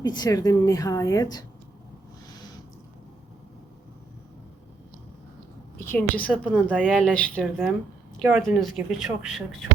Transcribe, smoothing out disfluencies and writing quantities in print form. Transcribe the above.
Bitirdim nihayet. İkinci sapını da yerleştirdim. Gördüğünüz gibi çok şık, çok